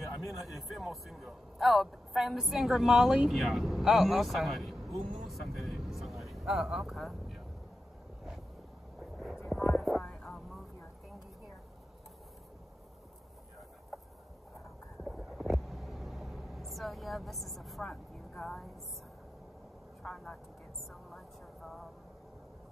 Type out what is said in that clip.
I mean, a famous singer. Oh, famous singer Molly? Yeah. Umu Oh, okay. Sangare. Umu Sangare. Sangare. Oh, okay. Yeah. Do you mind if I move your thingy here? Yeah. Okay. So yeah, this is a front view, guys. Try not to get so much of